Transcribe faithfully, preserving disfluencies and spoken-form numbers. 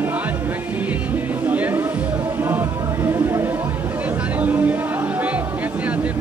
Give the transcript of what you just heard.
आज actually experience किया है। और इतने सारे लोग यहाँ पे कैसे आते हैं।